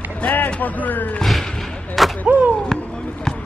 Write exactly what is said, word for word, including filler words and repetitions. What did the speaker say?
Bang for three. Woo!